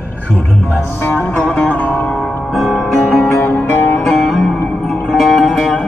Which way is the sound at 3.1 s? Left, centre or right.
Left.